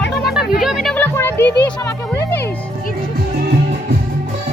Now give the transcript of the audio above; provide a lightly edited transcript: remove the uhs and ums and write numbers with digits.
Photo video ভিডিওগুলো করে দিয়ে দিস আমাকে, বুঝেছিস? কিছু।